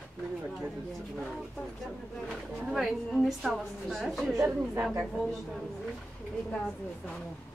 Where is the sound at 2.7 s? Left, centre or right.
Centre.